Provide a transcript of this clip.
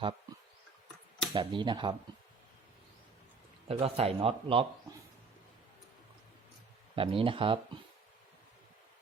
ครับ แบบนี้นะครับ แล้วก็ใส่น็อตล็อก แบบนี้นะครับ